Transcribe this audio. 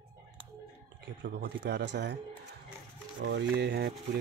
कि बहुत ही प्यारा सा है। और ये है पूरे।